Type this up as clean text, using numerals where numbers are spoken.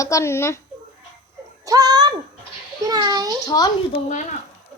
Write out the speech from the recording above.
แล้วกันนะ ช้อนอยู่ไหน ช้อนอยู่ตรงนั้นอ่ะ